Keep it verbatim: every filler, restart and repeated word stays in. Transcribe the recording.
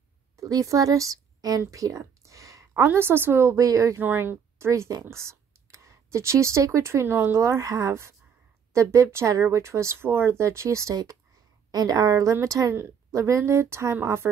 leaf lettuce, and pita. On this list, we will be ignoring three things. The cheesesteak, which we no longer have, the bib cheddar, which was for the cheesesteak, and our limited, limited time offer.